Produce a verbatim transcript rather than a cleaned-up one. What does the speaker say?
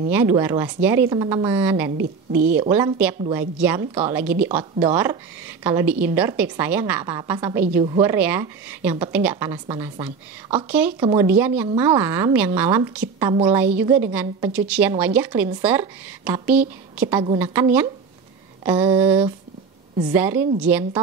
Dua ruas jari teman-teman, dan di, diulang tiap dua jam kalau lagi di outdoor. Kalau di indoor tips saya nggak apa-apa sampai juhur ya, yang penting nggak panas-panasan. Oke, kemudian yang malam, yang malam kita mulai juga dengan pencucian wajah cleanser, tapi kita gunakan yang eh, Zarin Gentle.